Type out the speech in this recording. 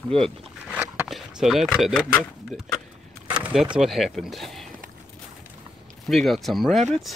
Good. So that's it. That's what happened. We got some rabbits.